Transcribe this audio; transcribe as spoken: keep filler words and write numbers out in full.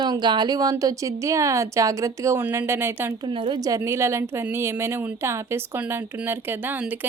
గాలి వాంతి వచ్చిద్ది, జాగ్రత్తగా ఉండండి అని అయితే అంటున్నారు. జర్నీలు అలాంటివన్నీ ఏమైనా ఉంటే ఆపేసుకోండి అంటున్నారు కదా, అందుకని.